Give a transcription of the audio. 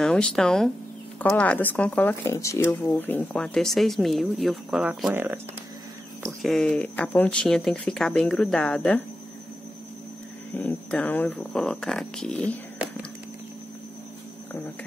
Não estão coladas com a cola quente. Eu vou vir com a T6000 e eu vou colar com elas, porque a pontinha tem que ficar bem grudada. Então, eu vou colocar aqui. Colocar.